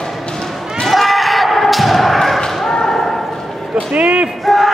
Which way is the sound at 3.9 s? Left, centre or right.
Right.